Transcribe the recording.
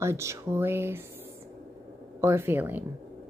A choice or feeling.